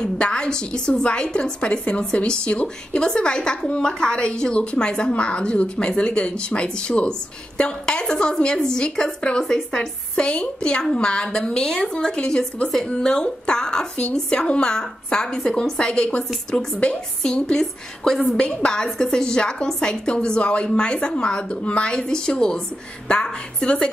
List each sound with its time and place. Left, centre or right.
0.0 s a woman's voice: centre